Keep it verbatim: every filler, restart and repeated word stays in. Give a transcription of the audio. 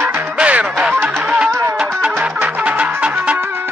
Man, I'm happy.